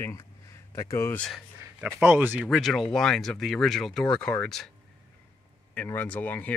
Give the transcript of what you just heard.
That follows the original lines of the original door cards and runs along here.